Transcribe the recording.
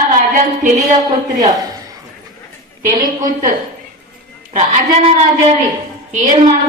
ರಾಜ ತೆಲಿಗ ಕೂತ್ರಿ. ಅವ್ರು ತೆಲಿ ಕೂತ್ ರಾಜನ ರಾಜ ರೀ, ಏನ್ ಮಾಡ.